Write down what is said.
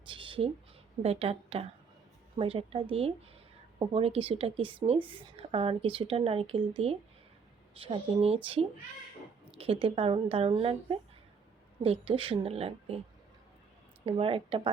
সেই ব্যাটারটা দিয়ে ওপরে কিছুটা কিশমিশ আর কিছুটা নারকেল দিয়ে সাজিয়ে নিয়েছি। খেতে দারুণ লাগবে, দেখতেও সুন্দর লাগবে। এবার একটা।